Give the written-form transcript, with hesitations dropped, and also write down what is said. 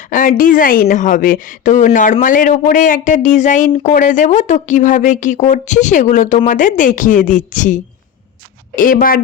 Design হবে। তো নর্মালের ওপরে একটা ডিজাইন করে দেব। তো কিভাবে কি করছি সেগুলো তোমাদের দেখিয়ে দিচ্ছি। এবার।